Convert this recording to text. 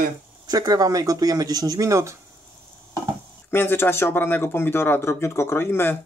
Przykrywamy i gotujemy 10 minut. W międzyczasie obranego pomidora drobniutko kroimy.